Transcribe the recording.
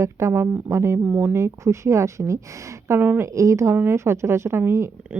একটা আমার মানে মনে খুশি আসেনি, কারণ এই ধরনের সচরাচর আমি।